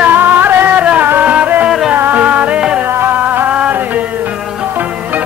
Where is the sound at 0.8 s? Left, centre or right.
Right.